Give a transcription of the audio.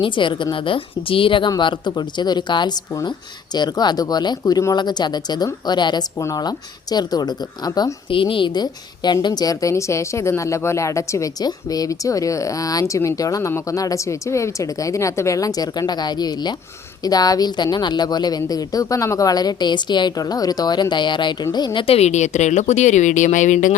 ഇനി ചേർക്കുന്നത് ജീരകം വറുത്ത് പൊടിച്ചത് ഒരു 1/4 സ്പൂണ് ചേർക്കും. അതുപോലെ കുരുമുളക് ചതച്ചതും ഒരു അര സ്പൂണോളം ചേർത്ത് കൊടുക്കും. അപ്പം ഇനി ഇത് രണ്ടും ചേർത്തതിന് ശേഷം ഇത് നല്ലപോലെ അടച്ച് വെച്ച് വേവിച്ച് ഒരു 5 മിനിറ്റോളം നമുക്കൊന്ന് അടച്ച് വെച്ച് വേവിച്ചെടുക്കാം. ഇതിനകത്ത് വെള്ളം ചേർക്കേണ്ട കാര്യമില്ല. ഇത് ആവിയിൽ തന്നെ നല്ലപോലെ വെന്ത് കിട്ടും. ഇപ്പം നമുക്ക് വളരെ ടേസ്റ്റി ആയിട്ടുള്ള ഒരു തോരൻ തയ്യാറായിട്ടുണ്ട്. ഇന്നത്തെ വീഡിയോ ഇത്രയേ ഉള്ളൂ. പുതിയൊരു വീഡിയോയുമായി വീണ്ടും.